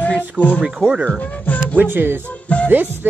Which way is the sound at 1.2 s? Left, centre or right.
Left.